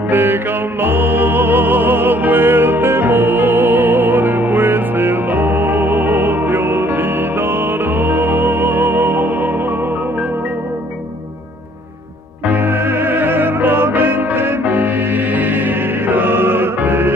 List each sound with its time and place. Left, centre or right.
0.1 s music: right
12.4 s music: right